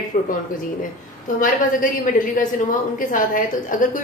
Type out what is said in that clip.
Proto-oncogene है। तो हमारे पास अगर ये मेडुलरी कार्सिनोमा उनके साथ आए तो अगर कोई